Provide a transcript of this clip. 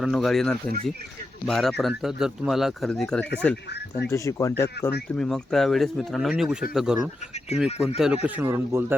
मित्रांनो गाडी येणार त्यांची 12पर्यंत. जर तुम्हाला खरेदी करायची असेल, त्यांच्याशी कॉन्टॅक्ट करून तुम्ही मग त्यावेळेस मित्रांनो निघू शकता घरून. तुम्ही कोणत्या लोकेशनवरून बोलता.